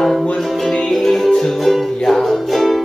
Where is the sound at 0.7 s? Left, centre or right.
Centre.